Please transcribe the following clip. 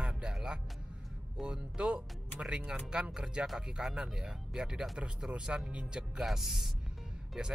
Adalah untuk meringankan kerja kaki kanan ya, biar tidak terus-terusan nginjek gas. Biasanya.